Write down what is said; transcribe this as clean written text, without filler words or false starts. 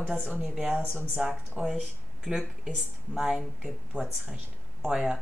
Und das Universum sagt euch, Glück ist mein Geburtsrecht. Euer.